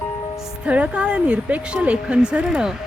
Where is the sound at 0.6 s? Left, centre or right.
Right.